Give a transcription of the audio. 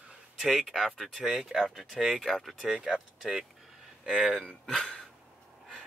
Take after take after take after take after take, and.